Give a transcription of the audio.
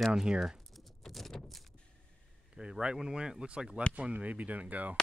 Down here. Okay, right one went. Looks like left one maybe didn't go.